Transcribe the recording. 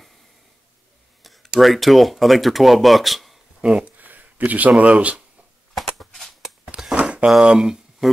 Great tool. I think they're 12 bucks. We'll get you some of those. Move